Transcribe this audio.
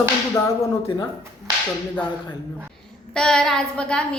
पण तू डाळ बनवते ना, तर मी डाळ खाईल. तर आज बघा मी.